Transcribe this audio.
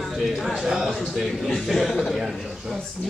Usted,